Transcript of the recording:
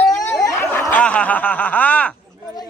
આહાહાહાહા.